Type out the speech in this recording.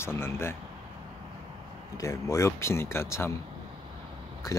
없었는데 이게 모여 피니까 참.